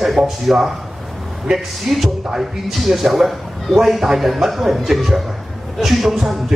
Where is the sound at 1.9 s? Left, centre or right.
Centre.